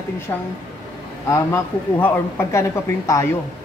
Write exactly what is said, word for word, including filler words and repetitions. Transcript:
Natin siyang uh, makukuha or pagka nagpa-print tayo.